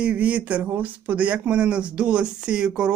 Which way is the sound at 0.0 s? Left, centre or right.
Right.